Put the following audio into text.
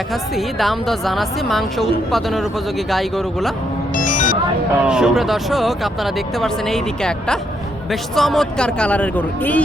দেখাচ্ছি, দাম দর জানাচ্ছি মাংস উৎপাদনের উপযোগী গাই গরুগুলা। সুপ্রিয় দর্শক, আপনারা দেখতে পাচ্ছেন এই দিকে একটা বেশ চমৎকার কালারের গরু। এই